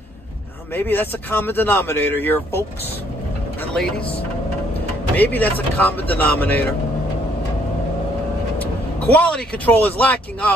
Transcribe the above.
Maybe that's a common denominator here, folks and ladies. Maybe that's a common denominator. Quality control is lacking.